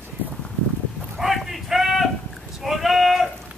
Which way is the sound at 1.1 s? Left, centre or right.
Centre.